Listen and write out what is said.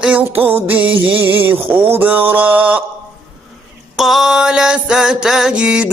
أحط به خبرا. قال ستجدني.